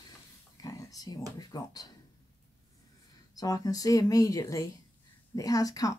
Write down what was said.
Okay, let's see what we've got. So I can see immediately that it has cut